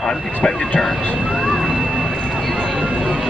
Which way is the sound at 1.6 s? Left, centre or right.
Centre.